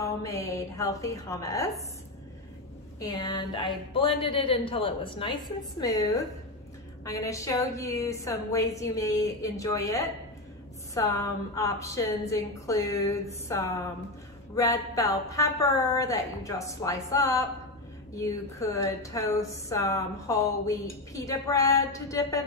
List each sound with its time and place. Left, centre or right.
0.0 s a woman's voice: centre
3.0 s a woman's voice: centre